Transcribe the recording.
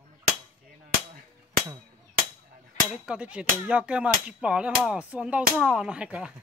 Koj twb tsis tias yog kawg mas tsis pom li ho, xuas ntau xwb ho no hais kom.